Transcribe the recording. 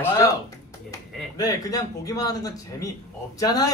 와우. 예. 네, 그냥 보기만 하는 건 재미없잖아요.